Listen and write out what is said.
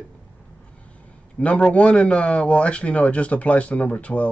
Number 1 and, well, actually, no, it just applies to number 12.